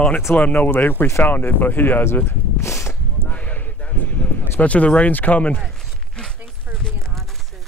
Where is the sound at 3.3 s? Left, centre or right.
Left.